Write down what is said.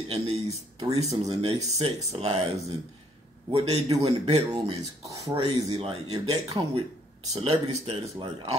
And these threesomes and they sex lives and what they do in the bedroom is crazy. Like, if that come with celebrity status, like, I